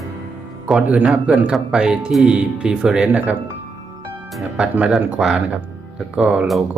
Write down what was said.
ก่อนอื่นนะเพื่อนครับไปที่ Preference นะครับ ปัดมาด้านขวานะครับ แล้วก็เราก็